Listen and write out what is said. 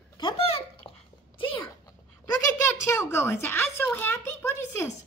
Come on. There. Look at that tail going. I'm so happy. What is this?